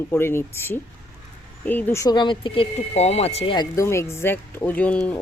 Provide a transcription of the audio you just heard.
করে নিচ্ছি। এই 200 গ্রামের থেকে একটু কম আছে, একদম এক্স্যাক্ট ওজন।